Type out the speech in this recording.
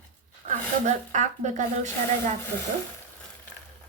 ಹಾಕ್ಬೇಕಾದ್ರೆ ಹುಷಾರಾಗಿ ಹಾಕಬೇಕು.